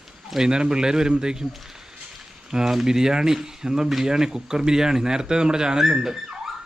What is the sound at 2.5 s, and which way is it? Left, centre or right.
Speech, centre.